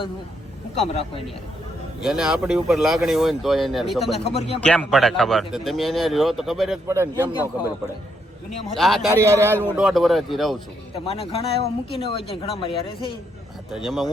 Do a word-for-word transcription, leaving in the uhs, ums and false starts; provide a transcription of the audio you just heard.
હું કામ રાખો એની હારે? એને આપણી ઉપર લાગણી હોય ને તો એને હારે સંબંધ. એ તમને ખબર કેમ કેમ પડે ખબર? તો તમે એને હારે રહો તો ખબર જ પડે ને, કેમ ન ખબર પડે? દુનિયામાં આ તારી હારે હાલ હું દોઢ વર્ષથી રહું છું. તો મને ઘણા એવા મૂકીને હોય ગયા, ઘણા મારી હારે છે. હા, તો એમાં હું.